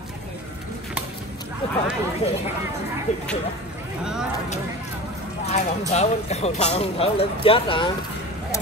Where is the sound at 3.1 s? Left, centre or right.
Left.